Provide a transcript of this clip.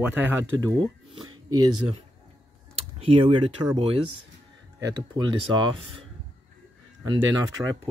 What I had to do is here where the turbo is, I had to pull this off, and then after I pull